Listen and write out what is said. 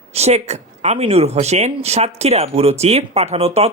Sheikh Aminur Hossain, Satkhira bureau chief পাঠানো।